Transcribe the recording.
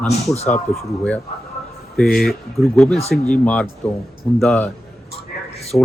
انندپور صاحب توں شروع ہویا تے گرو گوبند سنگھ جی مارگ توں ہوندا۔